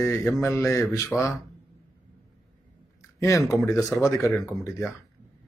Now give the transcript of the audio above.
MLA ವಿಶ್ವ, ಏನು ಅನ್ಕೊಂಬಿಟ್ಟಿದ್ಯಾ? ಸರ್ವಾಧಿಕಾರಿ ಅನ್ಕೊಂಬಿಟ್ಟಿದ್ಯಾ?